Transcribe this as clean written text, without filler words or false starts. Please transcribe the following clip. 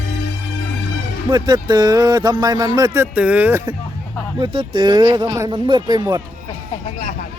มืดตื้อๆทำไมมันมืดตื้อๆมืดตื้อๆทำไมมันมืดไปหมด ข้างล่าง